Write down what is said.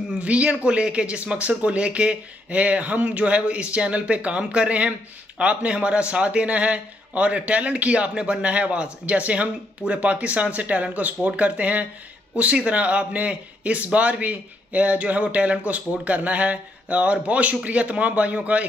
Vision को लेके, जिस मकसद को लेके हम जो है वो इस चैनल पे काम कर रहे हैं, आपने हमारा साथ देना है और टैलेंट की आपने बनना है आवाज़। जैसे हम पूरे पाकिस्तान से टैलेंट को सपोर्ट करते हैं, उसी तरह आपने इस बार भी जो है वो टैलेंट को सपोर्ट करना है। और बहुत शुक्रिया तमाम भाइयों का।